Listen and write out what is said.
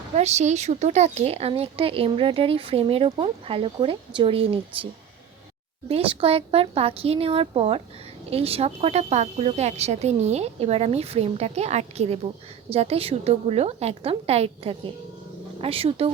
এবার সেই সুতোটাকে আমি একটা এমব্রয়ডারি ফ্রেমের ওপর ভালো করে জড়িয়ে নিচ্ছি। বেশ কয়েকবার পাকিয়ে নেওয়ার পর এই সব কটা পাকগুলোকে একসাথে নিয়ে এবার আমি ফ্রেমটাকে আটকে দেব, যাতে সুতোগুলো একদম টাইট থাকে। আর সুতো।